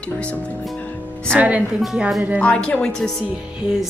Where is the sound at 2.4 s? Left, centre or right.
Centre.